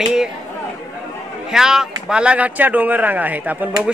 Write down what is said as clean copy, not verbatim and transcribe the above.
आणि ह्या बालाघाटच्या डोंगर रांगा आहेत, आपण बघू.